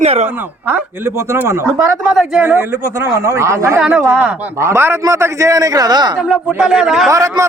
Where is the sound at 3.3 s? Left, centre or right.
Right.